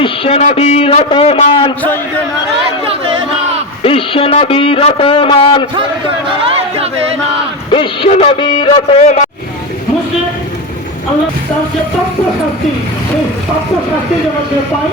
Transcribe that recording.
বিশ্বনবীর অপমান, বিশ্বনবীর অপমান, বিশ্বনবীর অপমান। মুসলিম আল্লাহ তার যে প্রাপ্য শাস্তি, সেই প্রাপ্য শাস্তি যেন সে পায়।